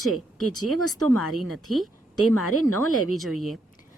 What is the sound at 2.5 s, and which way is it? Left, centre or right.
Speech, left.